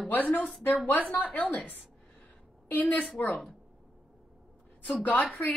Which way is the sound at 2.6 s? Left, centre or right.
Left.